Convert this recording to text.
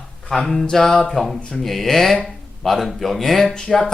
감자 병충해에 마른병에 취약하다.